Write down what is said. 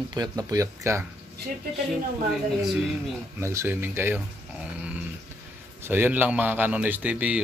Puyat na puyat ka. Siyempre kanina umaga yun. Nag-swimming. Nag-swimming kayo. So yun lang mga Kanonis TV.